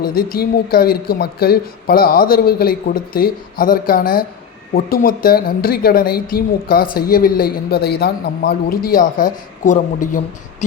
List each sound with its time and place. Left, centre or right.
0.1 s a woman's voice: left
0.3 s speech: left